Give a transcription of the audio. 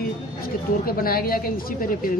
उसके तोड़ के बनाया गया कि उसी पे रिपेयरिंग।